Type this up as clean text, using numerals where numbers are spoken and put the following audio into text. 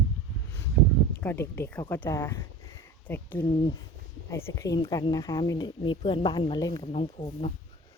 ก็เด็กๆเขาก็จะกิน ไอศครีมกันนะคะ มีเพื่อนบ้านมาเล่นกับน้องภูมิเนาะ